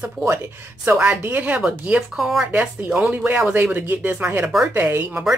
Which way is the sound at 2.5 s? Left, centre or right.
Centre.